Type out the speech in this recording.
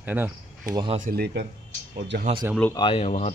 है ना, वहाँ से लेकर और जहाँ से हम लोग आए हैं वहाँ।